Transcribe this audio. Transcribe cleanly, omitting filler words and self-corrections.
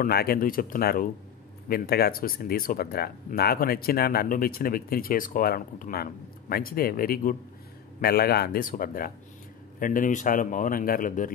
నాకెందుకు చెప్తున్నారు? వింతగా చూసింది సుభద్ర. నాకు నచ్చిన, నన్ను మెచ్చిన వ్యక్తిని చేసుకోవాలనుకుంటున్నాను. మంచిదే, వెరీ గుడ్, మెల్లగా అంది సుభద్ర. 2 నిమిషాలు మౌనంగా.